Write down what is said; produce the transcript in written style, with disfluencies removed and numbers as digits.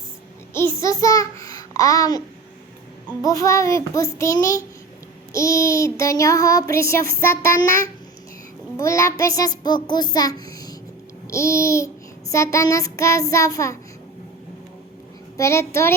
Ісуса був в пустині, і до нього прийшов сатана. Була перша спокуса, і сатана сказав: перетвори.